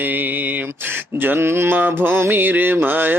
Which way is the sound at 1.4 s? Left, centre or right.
Right.